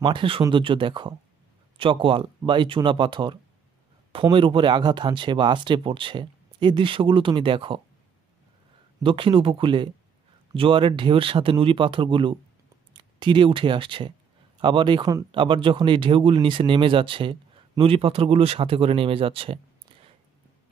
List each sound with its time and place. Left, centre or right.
0.0 s speech: centre
9.0 s speech: centre